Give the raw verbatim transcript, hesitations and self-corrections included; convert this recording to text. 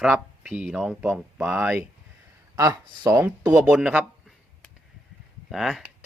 ครับพี่น้องปองปาย อ่ะสองตัวบนนะครับ นะ